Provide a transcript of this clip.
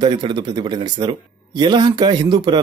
ದಾರಿ ತಡೆದು ಪ್ರತಿಭಟನೆ ನಡೆಸಿದರು. ಯಲಹಂಕ ಹಿಂದೂಪರ.